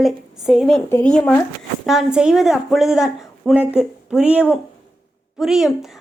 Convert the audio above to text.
செய்வேன் தெரியுமா? நான் செய்வது அப்பொழுதுதான் உனக்கு புரியும்.